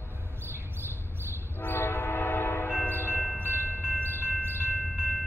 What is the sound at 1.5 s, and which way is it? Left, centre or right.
Train, left.